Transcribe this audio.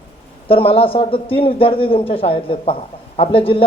तर मला असं वाटतं 3 विद्यार्थी तुमच्या शाळेतले आहेत. पहा, आपल्या जिल्ह्या.